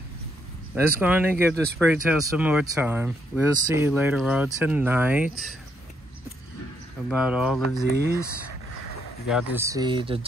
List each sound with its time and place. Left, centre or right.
0.7 s speech: centre
7.1 s speech: centre
9.3 s speech: centre